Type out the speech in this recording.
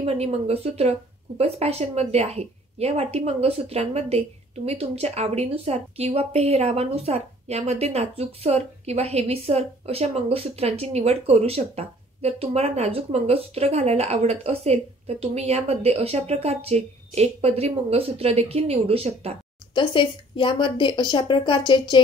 मणी मंगळसूत्र खूपच फॅशनमध्ये आहे. या वाटी मंगळसूत्रांमध्ये तुम्ही तुमच्या आवडीनुसार किंवा पेहरावानुसार यामध्ये नाजूक सर किंवा हेवी सर अशा मंगळसूत्रांची निवड करू शकता. जर तुम्हाला नाजूक मंगळसूत्र घालायला आवडत असेल तर तुम्ही यामध्ये अशा प्रकारचे एक पदरी मंगळसूत्र देखील निवडू शकता. तसेच यामध्ये अशा प्रकारचे चेन.